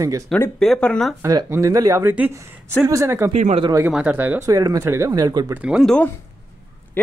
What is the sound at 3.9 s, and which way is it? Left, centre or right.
Speech, centre.